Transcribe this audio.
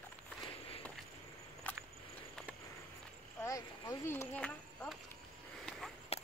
Ở đây chẳng có gì anh em á.